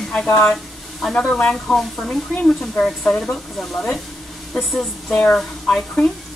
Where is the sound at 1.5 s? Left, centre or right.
Centre.